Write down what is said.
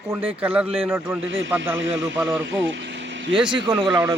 ఉండి కలర్ లేనటువంటిది 14,000 రూపాయల వరకు ఏసీ కొనుగోలు అవడం.